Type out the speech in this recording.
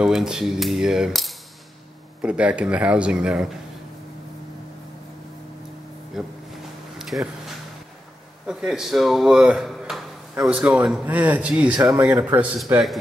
Go into the, put it back in the housing now. Yep. Okay. Okay, so I was going, geez, how am I going to press this back